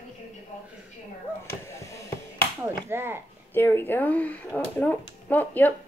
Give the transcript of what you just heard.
Oh, that. There we go. Oh, no. Oh, yep.